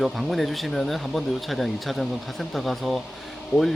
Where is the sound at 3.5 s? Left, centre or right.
Left.